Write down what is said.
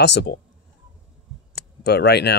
Possible. But right now,